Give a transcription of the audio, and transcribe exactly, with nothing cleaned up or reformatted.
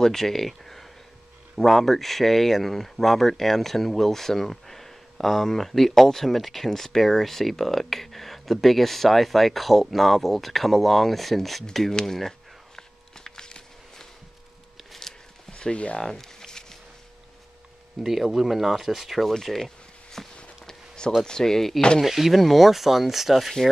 Trilogy. Robert Shea and Robert Anton Wilson. Um, the ultimate conspiracy book. The biggest sci-fi cult novel to come along since Dune. So yeah, the Illuminatus Trilogy. So let's see, even, even more fun stuff here.